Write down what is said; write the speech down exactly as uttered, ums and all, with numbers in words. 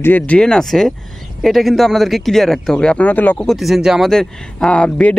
যে ড্রেন আছে এটা কিন্তু আপনাদেরকে ক্লিয়ার রাখতে হবে। আপনারা তো লক্ষ্য করতেছেন যে আমাদের বেড।